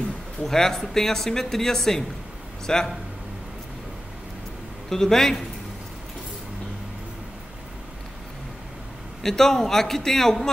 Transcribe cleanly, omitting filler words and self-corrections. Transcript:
O resto tem assimetria sempre, certo? Tudo bem? Então, aqui tem algumas